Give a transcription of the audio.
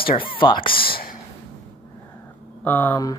Fucks.